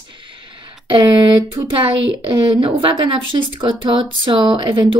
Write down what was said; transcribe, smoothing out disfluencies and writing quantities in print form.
Tutaj no, uwaga na wszystko to, co ewentualnie